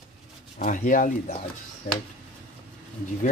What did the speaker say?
A realidade, certo? De